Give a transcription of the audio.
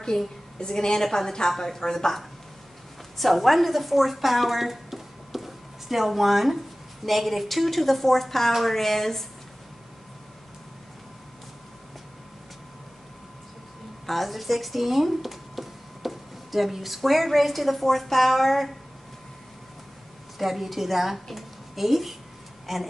Is it going to end up on the top or the bottom? So 1 to the fourth power, still 1. Negative 2 to the fourth power is positive 16. W squared raised to the fourth power, W to the eighth. And